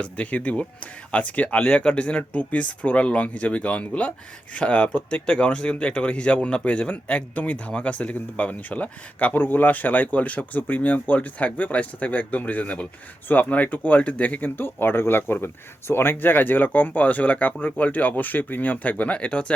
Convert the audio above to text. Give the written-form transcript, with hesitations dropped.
দেখিয়ে দিব আজকে আলিয়া কাট ডিজাইনের two piece floral long hijabi গাউনগুলো। প্রত্যেকটা গাউনের সাথে কিন্তু একটা করে হিজাব ওড়না পেয়ে যাবেন, একদমই ধামাকা সেলে কিন্তু পাবেন ইনশাল্লাহ। কাপড়গুলা, সেলাই কোয়ালিটি সব কিছু প্রিমিয়াম কোয়ালিটি থাকবে, প্রাইসটা থাকবে একদম রিজনেবল। সো আপনারা একটু কোয়ালিটি দেখে কিন্তু অর্ডারগুলো করবেন। সো অনেক জায়গায় যেগুলো কম পাওয়া যায় সেগুলো কাপড়ের কোয়ালিটি অবশ্যই প্রিমিয়াম থাকবে না। এটা হচ্ছে।